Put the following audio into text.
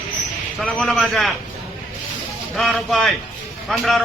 चला बोला बाजार. 10 रुपये, 15.